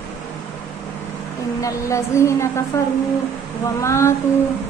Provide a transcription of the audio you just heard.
इन्नल्लज़ीना कफ़रू व मातू।